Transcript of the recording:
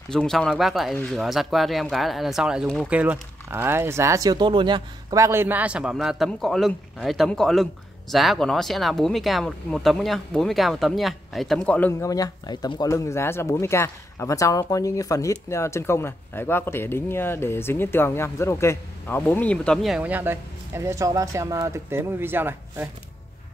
Dùng xong là các bác lại rửa giặt qua cho em cái, lại lần sau lại dùng ok luôn. Đấy, giá siêu tốt luôn nhá. Các bác lên mã sản phẩm là tấm cọ lưng. Đấy, tấm cọ lưng. Giá của nó sẽ là 40k một tấm nhá, 40k một tấm nha. Đấy, tấm cọ lưng các bác nhá. Đấy, tấm cọ lưng giá sẽ là 40k. Ở phần sau nó có những cái phần hít chân không này. Đấy, các bác có thể đính để dính lên tường nhá, rất ok. Đó, 40.000 một tấm nha các bác nhá. Đây, em sẽ cho bác xem thực tế một cái video này. Đây.